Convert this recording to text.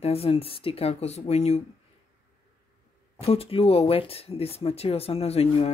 Doesn't stick out, because when you put glue or wet this material, sometimes when you are